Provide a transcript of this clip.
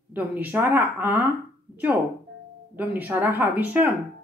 Domnișoara A. Joe, domnișoara Havisham.